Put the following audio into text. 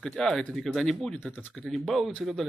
Сказать, это никогда не будет, это, так сказать, они балуются и так далее.